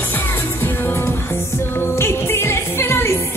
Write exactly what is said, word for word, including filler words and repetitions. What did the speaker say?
I tiielet finalista.